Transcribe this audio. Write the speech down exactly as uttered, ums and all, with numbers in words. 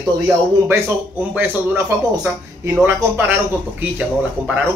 Estos días hubo un beso, un beso de una famosa y no la compararon con Tokischa, no, la compararon.